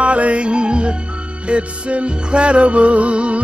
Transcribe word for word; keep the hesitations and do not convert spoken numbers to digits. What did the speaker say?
Darling, it's incredible.